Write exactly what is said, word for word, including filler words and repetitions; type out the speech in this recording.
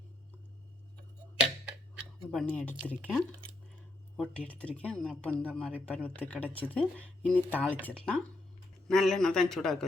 இது பண்ணி எடுத்திருக்கேன், ஒட்டி எடுத்திருக்கேன். அப்போ இந்த மாதிரி பருவத்து கிடச்சிது. இனி தாளிச்சிடலாம். நல்லெண்ணெய் தான் சூடாக்க.